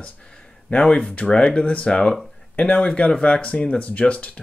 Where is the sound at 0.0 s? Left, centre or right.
Centre.